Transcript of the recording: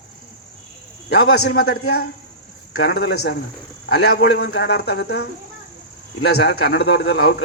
ಯಾವ ಭಾಷೆಲಿ ಮಾತಾಡ್ತೀಯಾ? ಕನ್ನಡದಲ್ಲೇ ಸರ್. ಅಲ್ಲಿ ಯಾವ ಬೋಳಿ ಒಂದು ಕನ್ನಡ ಅರ್ಥ ಆಗುತ್ತಾ? ಇಲ್ಲ ಸರ್, ಕನ್ನಡದವ್ರದಲ್ಲ ಅವ್ರು.